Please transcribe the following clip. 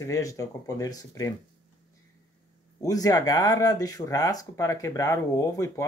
Cerveja, tô com o poder supremo. Use a garra de churrasco para quebrar o ovo e